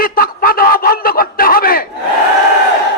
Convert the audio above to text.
তকমা দেওয়া বন্ধ করতে হবে।